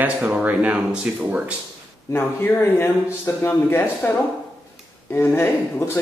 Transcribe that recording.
Gas pedal right now and we'll see if it works. Now here I am stepping on the gas pedal, and hey, it looks like